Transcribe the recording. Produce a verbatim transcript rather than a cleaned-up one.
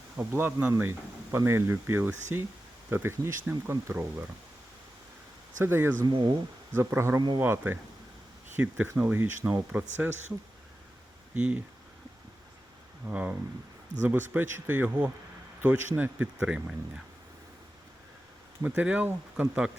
Обладнаний панеллю P L C та технічним контролером. Це дає змогу запрограмувати хід технологічного процесу і е, забезпечити його точне підтримання. Матеріал в контакті.